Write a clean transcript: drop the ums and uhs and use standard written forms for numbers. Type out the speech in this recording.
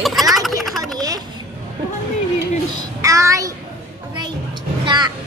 I like it honey-ish. Honey-ish. I rate that.